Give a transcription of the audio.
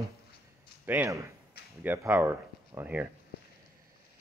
Bam! We got power on here.